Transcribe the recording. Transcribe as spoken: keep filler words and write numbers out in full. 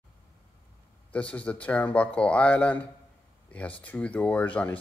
This is the turnbuckle island. It has two doors on each.